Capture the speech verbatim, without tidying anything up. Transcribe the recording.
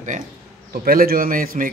हैं। तो पहले जो है मैं इसमें।